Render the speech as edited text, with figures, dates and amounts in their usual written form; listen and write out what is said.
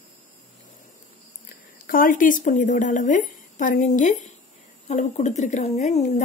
1/4 teaspoon இதோட அளவு. பாருங்க, இங்கே அளவு கொடுத்துருக்குறாங்க. இந்த